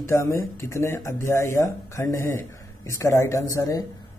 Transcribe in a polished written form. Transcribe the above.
गीता में कितने अध्याय या खंड हैं? इसका राइट आंसर है।